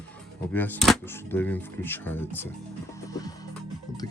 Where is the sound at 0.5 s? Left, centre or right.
Centre.